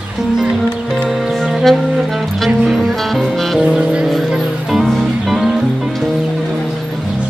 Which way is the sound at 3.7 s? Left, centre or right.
Centre.